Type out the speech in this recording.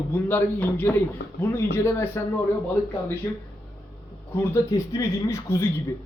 Bunları bir inceleyin. Bunu incelemezsen ne oluyor? Balık kardeşim kurda teslim edilmiş kuzu gibi.